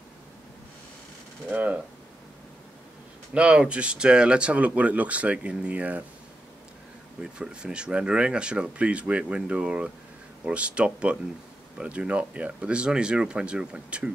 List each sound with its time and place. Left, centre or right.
1.5 s speech: centre
3.3 s speech: centre
7.2 s speech: centre